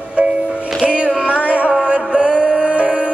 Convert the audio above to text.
Hear my heart burn.